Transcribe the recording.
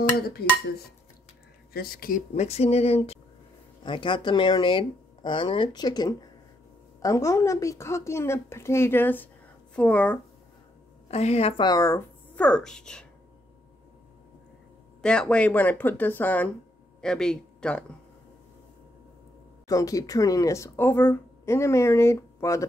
All the pieces. Just keep mixing it in. I got the marinade on the chicken. I'm going to be cooking the potatoes for a half hour first. That way when I put this on, it'll be done. I'm going to keep turning this over in the marinade while the